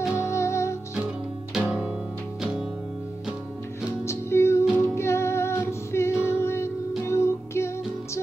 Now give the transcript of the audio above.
Do you got a feeling you can